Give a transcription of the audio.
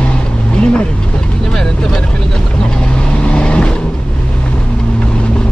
Bine mere. Bine mere, întă mere pe lângă. Nu.